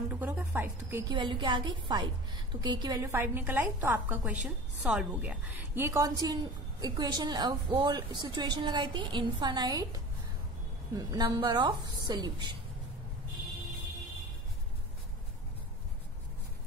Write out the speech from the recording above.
2 करोगे 5, तो k की वैल्यू क्या आ गई 5, तो k की वैल्यू 5 निकल आई, तो आपका क्वेश्चन सॉल्व हो गया। ये कौन सी इक्वेशन वो सिचुएशन लगाई थी, infinite number of solution.